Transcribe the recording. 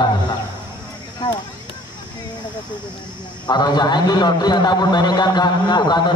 ᱟᱫᱚ ᱡᱟᱦᱟᱸᱭ ᱜᱮ ᱞᱚᱴᱨᱤ ᱦᱟᱛᱟᱣ ᱵᱚᱱ ᱢᱮᱱᱮᱫ ᱠᱟᱱ ᱠᱷᱟᱱ ᱚᱠᱟ ᱫᱚ।